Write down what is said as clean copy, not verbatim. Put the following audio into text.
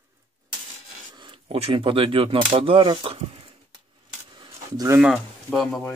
Очень подойдет на подарок. Длина данного